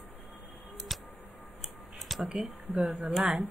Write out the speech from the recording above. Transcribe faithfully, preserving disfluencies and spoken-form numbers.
Okay, go to the line.